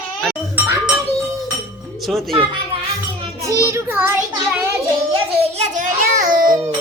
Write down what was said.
શું થયું? જીરું ઢળી ગયું. જઈએ જઈએ જઈએ.